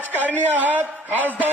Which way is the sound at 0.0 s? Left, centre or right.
Right.